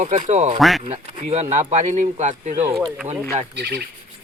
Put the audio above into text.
વખત તો પીવા ના પાડી નહીં, કાઢતે તો બંધ નાખ બધું.